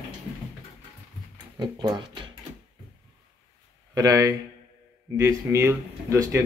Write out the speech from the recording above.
O quarto. Rei 10.200.